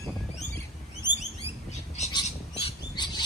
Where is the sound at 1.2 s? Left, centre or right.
Centre.